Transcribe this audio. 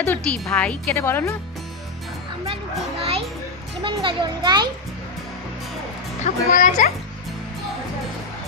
দুটি ভাই, কেটে বলো না। আমরা দুটি ভাই জীবন গাজন গাই। ঠাকুমা গেছে।